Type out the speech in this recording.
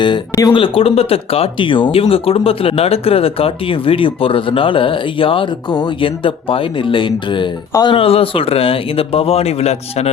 இவங்களை குடும்பத்தை காட்டியும் இவங்க குடும்பத்துல நடக்கிறத காட்டியும் வீடியோ போடுறதுனால யாருக்கும் எந்த பயன் இல்லை என்று. அதனாலதான் சொல்றேன், இந்த பவானி விலாக்ஸ் சேனல்.